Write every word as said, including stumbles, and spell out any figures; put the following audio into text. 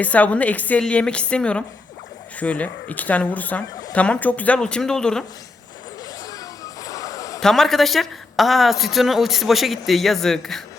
Hesabında eksi elli yemek istemiyorum. Şöyle iki tane vurursam. Tamam, çok güzel, ultimi doldurdum. Tamam arkadaşlar. Aa, Stu'nun ultisi boşa gitti. Yazık.